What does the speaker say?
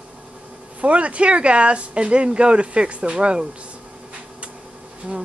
For the tear gas and didn't go to fix the roads.